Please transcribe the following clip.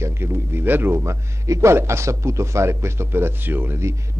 Anche lui vive a Roma, il quale ha saputo fare questa operazione di